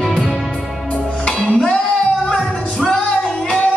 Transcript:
Man made the train.